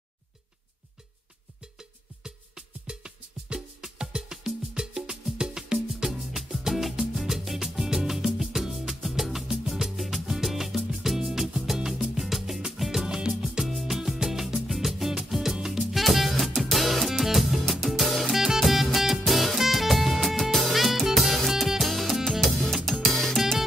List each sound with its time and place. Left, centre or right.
1.8 s music: centre
13.0 s music: centre